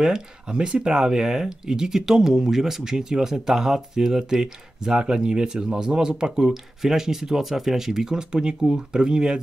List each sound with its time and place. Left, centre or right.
0.0 s speech: centre